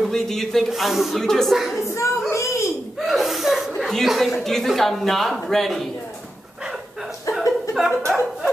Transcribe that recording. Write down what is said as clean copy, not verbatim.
Do you think I'm, you just... You're so mean. Do you think I'm not ready?